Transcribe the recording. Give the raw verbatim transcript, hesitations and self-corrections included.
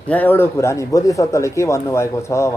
यहाँ एउटा कुरा नि, बोधिसत्वले के भन्नुभएको छ?